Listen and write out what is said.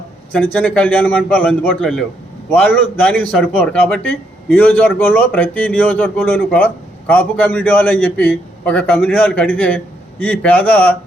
చిన్న చిన్న కళ్యాణ మండపాలు అందుబాటులో లేవు. వాళ్ళు దానికి సరిపోరు. కాబట్టి నియోజకవర్గంలో ప్రతి నియోజకవర్గంలోనూ కూడా కాపు కమ్యూనిటీ హాల్ అని చెప్పి ఒక కమ్యూనిటీ హాల్ కడితే ఈ పేద